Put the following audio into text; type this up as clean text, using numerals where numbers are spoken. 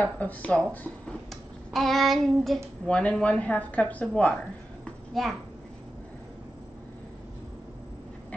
Cup of salt. And 1 1/2 cups of water. Yeah.